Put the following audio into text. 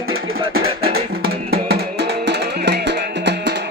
భద్రతనిస్తుందో.